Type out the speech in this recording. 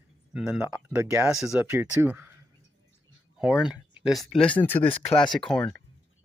And then the gas is up here too. Horn. Listen to this classic horn.